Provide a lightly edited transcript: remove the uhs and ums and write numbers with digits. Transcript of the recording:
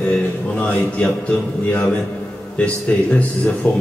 Ona ait yaptığım nihavent besteyle size fon.